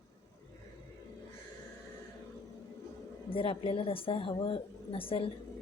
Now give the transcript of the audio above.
जर आपल्याला रस्सा हवं नसेल.